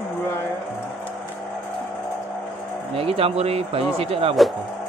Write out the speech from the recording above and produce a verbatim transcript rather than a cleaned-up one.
Nek iki campuri banyu sithik ra apa-apa.